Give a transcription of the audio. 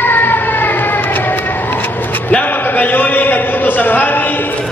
Nang magkagayo'y nag-utos ang hari.